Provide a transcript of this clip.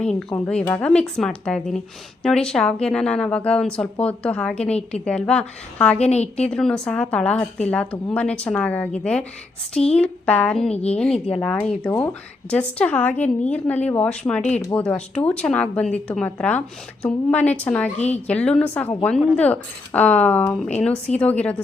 ಹಿಂಡ್ಕೊಂಡು ಇವಾಗ ಮಿಕ್ಸ್ ಮಾಡ್ತಾಯಿದ್ದೀನಿ. ನೋಡಿ, ಶಾವಿಗೆನ ನಾನು ಅವಾಗ ಒಂದು ಸ್ವಲ್ಪ ಹೊತ್ತು ಹಾಗೇ ಇಟ್ಟಿದ್ದೆ ಅಲ್ವಾ, ಹಾಗೇ ಇಟ್ಟಿದ್ರೂ ಸಹ ತಳ ಹತ್ತಿಲ್ಲ, ತುಂಬಾ ಚೆನ್ನಾಗಾಗಿದೆ. ಸ್ಟೀಲ್ ಪ್ಯಾನ್ ಏನಿದೆಯಲ್ಲ ಇದು ಜಸ್ಟ್ ಹಾಗೆ ನೀರಿನಲ್ಲಿ ವಾಶ್ ಮಾಡಿ ಇಡ್ಬೋದು, ಅಷ್ಟೂ ಚೆನ್ನಾಗಿ ಬಂದಿತ್ತು ಮಾತ್ರ. ತುಂಬಾ ಚೆನ್ನಾಗಿ ಎಲ್ಲೂ ಸಹ ಒಂದು ಏನು ಸೀದೋಗಿರೋದು.